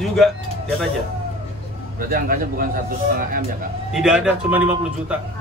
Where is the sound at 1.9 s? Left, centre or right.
Right.